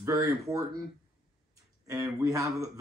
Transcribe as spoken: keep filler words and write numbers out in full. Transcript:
Very important. And we have